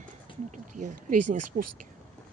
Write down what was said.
Ну, тут є різні спуски.